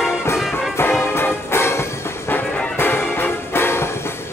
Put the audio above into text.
(no speech)